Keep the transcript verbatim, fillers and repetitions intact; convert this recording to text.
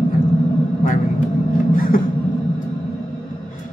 Why are we moving?